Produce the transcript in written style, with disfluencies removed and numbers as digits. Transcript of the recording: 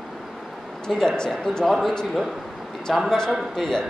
উঠে যাচ্ছে, এত জ্বর হয়েছিল চামড়া সব উঠে যাচ্ছে।